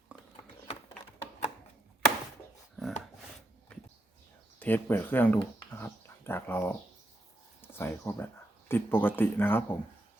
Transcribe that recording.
Test เปิดเครื่องดูนะครับ หลังจากเรา ใส่เข้าไปติดปกตินะครับผม